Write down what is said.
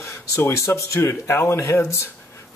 So we substituted Allen heads.